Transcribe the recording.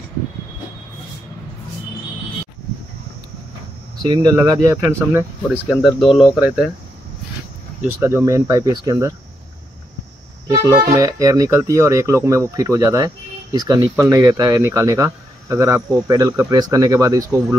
Cylinder लगा दिया है फ्रेंड्स हमने, और इसके अंदर दो लॉक रहते हैं, जिसका जो मेन पाइप है इसके अंदर एक लॉक में एयर निकलती है और एक लॉक में वो फिट हो जाता है। इसका निपल नहीं रहता है एयर निकालने का। अगर आपको पेडल का प्रेस करने के बाद इसको